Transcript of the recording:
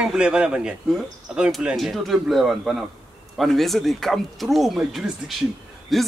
Employer panapa ndiani? Akaemployer ndiani? Ndinotoemploya vanhu panapa. Vanhu vese, they come through my jurisdiction. This.